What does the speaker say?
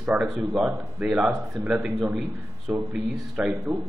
Products you got, they'll ask similar things only. So please try to